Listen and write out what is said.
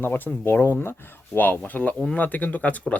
পাচ্ছেন বড় ওন্না। ওয়াও মাশাআল্লাহ, ওন্নাতে কিন্তু কাজ করা।